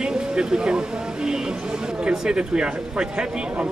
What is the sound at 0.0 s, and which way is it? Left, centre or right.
Speech, right.